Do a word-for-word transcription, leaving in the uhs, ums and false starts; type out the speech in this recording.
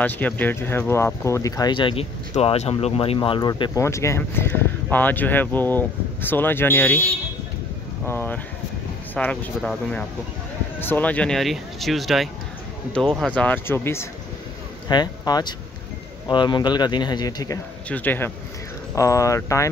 आज की अपडेट जो है वो आपको दिखाई जाएगी। तो आज हम लोग मरी माल रोड पे पहुंच गए हैं। आज जो है वो सोलह जनवरी, और सारा कुछ बता दूं मैं आपको। सोलह जनवरी ट्यूसडे दो हज़ार चौबीस है आज, और मंगल का दिन है जी, ठीक है, ट्यूसडे है। और टाइम।